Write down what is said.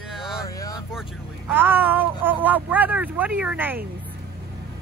Yeah, unfortunately. Oh, well, brothers, what are your names?